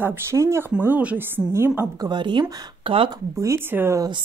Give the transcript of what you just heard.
Сообщениях мы уже с ним обговорим, как быть.